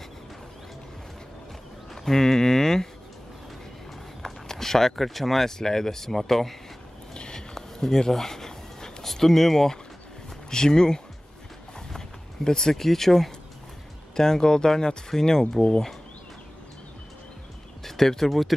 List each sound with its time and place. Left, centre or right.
2.0 s speech: centre
4.2 s speech: centre
7.2 s a sound: left
7.5 s a sound: centre
9.0 s speech: centre
10.5 s speech: centre
12.4 s speech: centre
17.8 s speech: centre